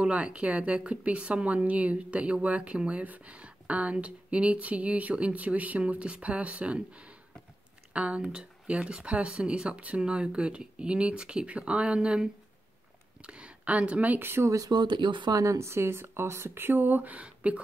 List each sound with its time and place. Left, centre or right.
0.0 s speech: right
14.2 s speech: right
15.4 s speech: right